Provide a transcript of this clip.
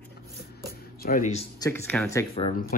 Sorry, these tickets kind of take forever.